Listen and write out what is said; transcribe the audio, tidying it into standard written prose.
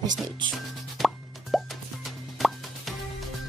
News.